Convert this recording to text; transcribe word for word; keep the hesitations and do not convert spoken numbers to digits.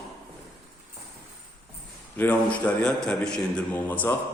Real müştəriyə təbii ki, endirim olunacaq.